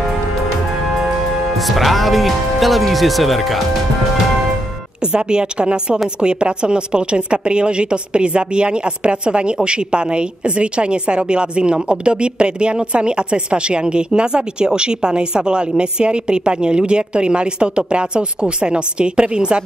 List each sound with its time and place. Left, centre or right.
1.8 s speech: centre
5.0 s a woman's voice: right